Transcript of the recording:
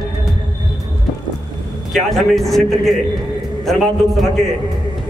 कि आज हमें इस क्षेत्र के धनबाद लोकसभा के।